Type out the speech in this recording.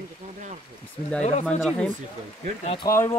بسم الله الرحمن الرحیم.